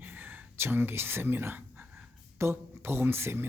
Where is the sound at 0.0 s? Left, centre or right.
Right.